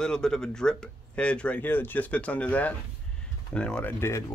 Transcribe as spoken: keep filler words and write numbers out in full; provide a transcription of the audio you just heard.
Little bit of a drip edge right here that just fits under that. And then what I did